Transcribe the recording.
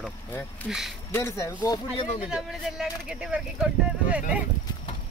Coffee കുടിക്കാൻ തോന്നില്ല. നമ്മളിതെല്ലാം കൂടി കെട്ടിപ്പറക്കി കൊണ്ടുവന്നത് തന്നെ.